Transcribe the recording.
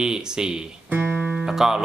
ที่ 4 แล้วก็